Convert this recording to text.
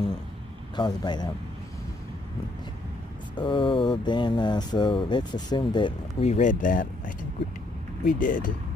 caused by them. So then, so let's assume that we read that. I think we did.